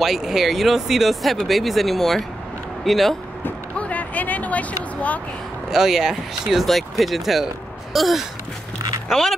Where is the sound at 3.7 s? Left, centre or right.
Left.